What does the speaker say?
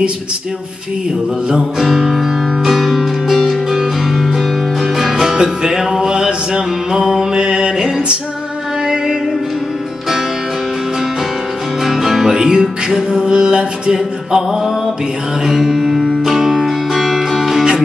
But still feel alone. But there was a moment in time where you could have left it all behind.